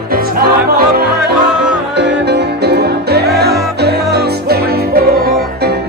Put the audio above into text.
Time of my life. I never felt this way before.